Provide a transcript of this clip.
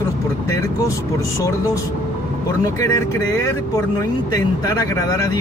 Por tercos, por sordos, por no querer creer, por no intentar agradar a Dios.